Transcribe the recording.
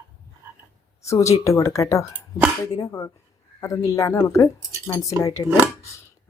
സൂചി ഇട്ട് കൊടുക്കാം കേട്ടോ. അപ്പോൾ ഇതിന് അതൊന്നുമില്ലാന്ന് നമുക്ക് മനസ്സിലായിട്ടുണ്ട്.